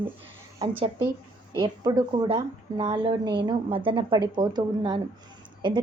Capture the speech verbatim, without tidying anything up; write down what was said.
అని చెప్పి ఎప్పుడు కూడా నాలో నేను మదన పడిపోతూ ఉన్నాను. ఎందుకు?